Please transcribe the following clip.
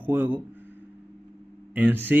Juego en sí.